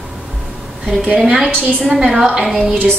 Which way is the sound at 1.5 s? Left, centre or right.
Left.